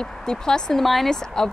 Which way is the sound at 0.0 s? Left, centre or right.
Centre.